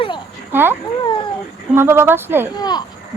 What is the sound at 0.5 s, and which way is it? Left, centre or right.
Speech, centre.